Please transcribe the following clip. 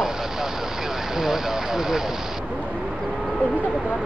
見たことある。